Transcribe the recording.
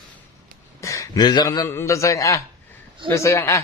Udah sayang ah. Udah sayang ah.